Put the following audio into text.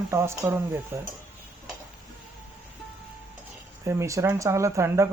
Toss करून घेतो आहे. ते मिश्रण चांगलं थंड.